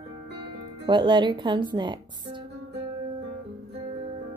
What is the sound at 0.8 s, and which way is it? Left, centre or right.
Speech, right.